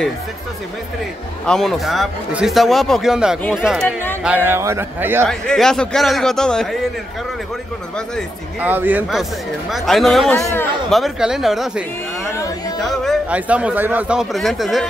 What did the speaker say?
Sexto semestre. Vámonos. ¿Y si está guapo? ¿Qué onda? ¿Cómo está? Ay, bueno, ya su cara dijo todo, ¿eh? Ahí en el carro alegórico nos vas a distinguir. Ah, vientos. Ahí nos vemos. Va a haber calenda, ¿verdad? Sí. Claro, invitado, ¿eh? Ahí estamos presentes, ¿eh?